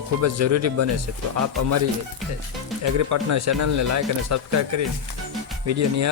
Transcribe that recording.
ખૂબ જ જરૂરી બને છે. તો આપ અમારી એગ્રી પાર્ટનર ચેનલને લાઇક અને સબસ્ક્રાઈબ કરી વિડીયો.